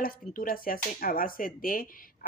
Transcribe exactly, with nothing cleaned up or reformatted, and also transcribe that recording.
Las tinturas se hacen a base de